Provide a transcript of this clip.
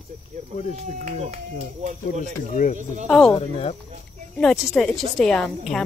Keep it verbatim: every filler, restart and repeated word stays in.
What is the grid? Uh, what is the grid? Is, Oh. Is that an app? No, it's just a it's just a um camera.